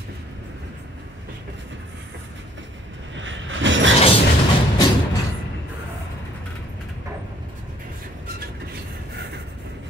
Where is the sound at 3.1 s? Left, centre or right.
Right.